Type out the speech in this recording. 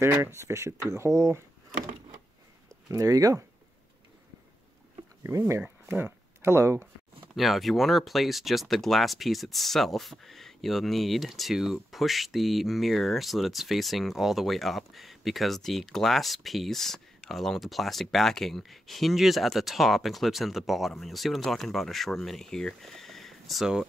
There, just fish it through the hole. And there you go. Your wing mirror. Oh, hello. Now, if you want to replace just the glass piece itself, you'll need to push the mirror so that it's facing all the way up, because the glass piece, along with the plastic backing, hinges at the top and clips into the bottom. And you'll see what I'm talking about in a short minute here. So